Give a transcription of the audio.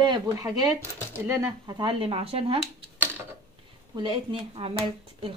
والحاجات اللي أنا هتعلم عشانها، ولقيتني عملت.